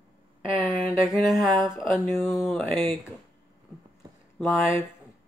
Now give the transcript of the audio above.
And they're gonna have a new like live.